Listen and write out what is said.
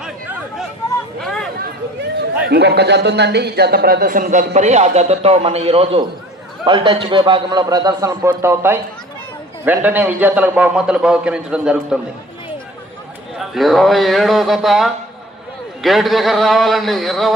ఇంకొక జత ఉందండి. ఈ జత ప్రదర్శన తదుపరి ఆ జతతో మన ఈరోజు పల్టచ్ విభాగంలో ప్రదర్శనలు పూర్తవుతాయి. వెంటనే విజేతలకు బహుమతులు బహుకరించడం జరుగుతుంది. 27వ జత గేటు దగ్గర రావాలండి.